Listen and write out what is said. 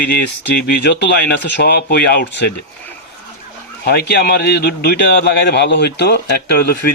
Fridge, TV যত line আছে সব ওই আউটসাইডে। হয় কি, আমার এই দুইটা লাগাইতে ভালো হইতো, একটা হলো।